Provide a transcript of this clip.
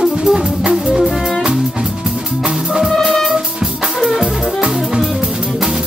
(no speech)